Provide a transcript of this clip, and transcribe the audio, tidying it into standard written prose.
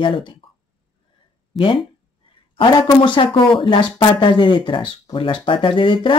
Ya lo tengo. Bien. Ahora, ¿cómo saco las patas de detrás? Pues las patas de detrás.